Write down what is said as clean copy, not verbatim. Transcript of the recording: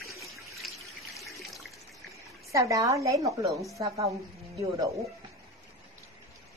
Sau đó lấy một lượng xà phòng vừa đủ.